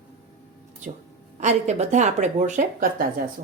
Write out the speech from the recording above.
જો, આ રીતે બધા આપણે ગોળ શેપ કરતા જશું.